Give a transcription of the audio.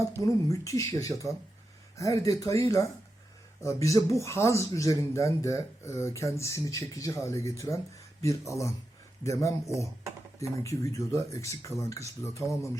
Bunu müthiş yaşatan, her detayıyla bize bu haz üzerinden de kendisini çekici hale getiren bir alan demem o. Deminki videoda eksik kalan kısmı da tamamlamış.